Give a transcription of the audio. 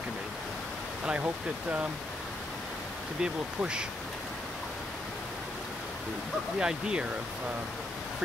Committee. And I hope that to be able to push the idea of